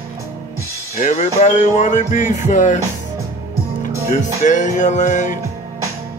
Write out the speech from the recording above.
Everybody wanna be first. Just stay in your lane.